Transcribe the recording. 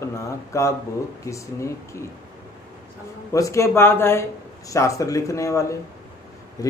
कब किसने की। उसके बाद आए शास्त्र लिखने वाले।